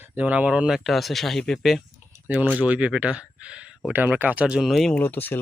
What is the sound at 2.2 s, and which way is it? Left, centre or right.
Speech, right.